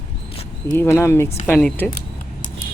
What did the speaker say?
ஈவனாக மிக்ஸ் பண்ணிவிட்டு.